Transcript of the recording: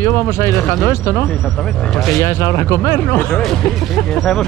Vamos a ir dejando esto, ¿no? Sí, exactamente. Porque ya es la hora de comer, ¿no? Eso es, sí, ya sabemos.